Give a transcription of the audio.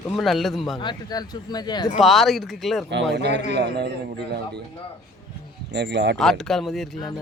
ரொம்ப நல்லதும்பாங்க. ஆட்டுக்கால் சூப் மாதிரி. இது பாறை இருக்குக்குள்ள இருக்குமா? இது? என்ன இருக்கலாம், என்ன இருக்க முடியல அப்படி என்ன இருக்கலாம் ஆட்டு. ஆட்டுக்கால் மாதிரி இருக்கலாம்.